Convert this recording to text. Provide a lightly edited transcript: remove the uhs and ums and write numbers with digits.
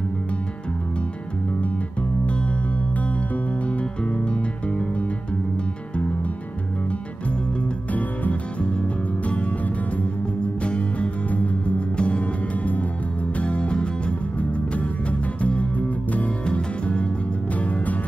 (no speech)